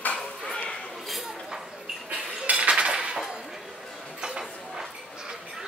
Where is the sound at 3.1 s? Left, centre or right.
Centre.